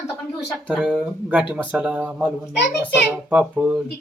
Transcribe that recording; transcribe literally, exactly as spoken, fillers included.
पण घेऊ शकता. तर घाटी मसाला, मालवणी मसाला, पापड.